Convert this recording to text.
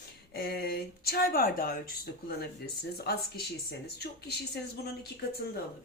Çay bardağı ölçüsü de kullanabilirsiniz. Az kişiyseniz, çok kişiyseniz bunun iki katını da alabilirsiniz.